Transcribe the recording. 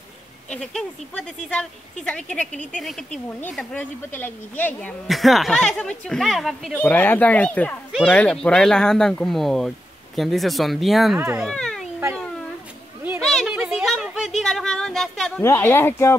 Ese que ese cipote sí sabe que Raquelita es requete bonita, pero ese cipote la vieja. Todas somos chuladas, pero. Por ahí andan, por ahí las andan como quien dice sondeando. Ay, no. Bueno, pues sigamos, pues dígalos a dónde, hasta dónde. Ya se quedó.